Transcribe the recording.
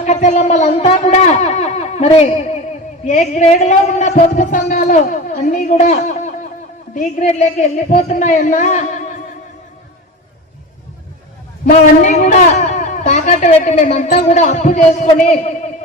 అక్క చెల్లెమ్మలంతా కూడా మరి ఏ గ్రేడ్లో ఉన్న పొదుపు సంఘాలు అన్నీ కూడా డి గ్రేడ్లోకి వెళ్ళిపోతున్నాయన్నా. మావన్నీ కూడా తాకట్టు పెట్టి మేమంతా కూడా అప్పు చేసుకొని.